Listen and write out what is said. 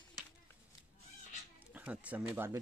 अच्छा, मैं बाद में।